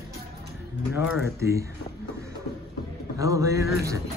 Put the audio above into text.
We are at the elevators at